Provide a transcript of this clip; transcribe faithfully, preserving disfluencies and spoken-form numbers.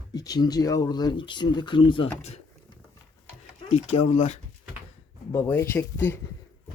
İkinci yavruların ikisini de kırmızı attı. İlk yavrular babaya çekti.